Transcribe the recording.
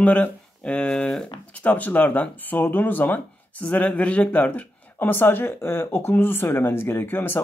Bunları kitapçılardan sorduğunuz zaman sizlere vereceklerdir. Ama sadece okulunuzu söylemeniz gerekiyor. Mesela